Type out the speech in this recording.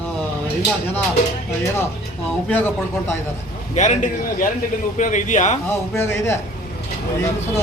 ಇನ್ನೂ ಜನ ಏನೋ ಉಪಯೋಗ ಪಡ್ಕೊಳ್ತಾ ಇದ್ದಾರೆ. ಗ್ಯಾರಂಟಿಗಳಿಂದ ಉಪಯೋಗ ಇದೆಯಾ? ಹಾಂ, ಉಪಯೋಗ ಇದೆ. ಹೆಂಗಸರು.